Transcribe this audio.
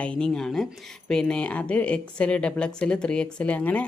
Lining ആണ്. പിന്നെ അത് XL, XXL, 3XL അങ്ങനെ.